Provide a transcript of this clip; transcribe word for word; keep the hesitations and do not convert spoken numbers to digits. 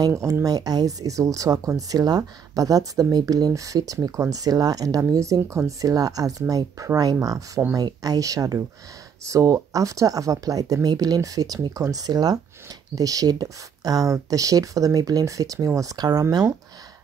On my eyes is also a concealer, but that's the Maybelline Fit Me concealer, and I'm using concealer as my primer for my eyeshadow. So after I've applied the Maybelline Fit Me concealer, the shade, uh, the shade for the Maybelline Fit Me was Caramel.